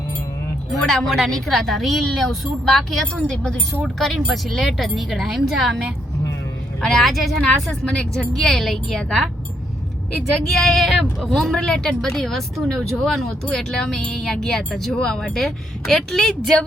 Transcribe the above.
મોડા મોડા નીકળ્યા હતા. રીલ ને એવું શૂટ બાકી હતું ને તે બધું શૂટ કરીને પછી લેટ જ નીકળ્યા, સમજ્યા અમે. અને આજે છે ને આશીષ મને એક જગ્યાએ લઈ ગયા હતા. એ જગ્યાએ હોમ રિલેટેડ બધી વસ્તુને એવું જોવાનું હતું, એટલે અમે અહીંયા ગયા હતા જોવા માટે. એટલી જ.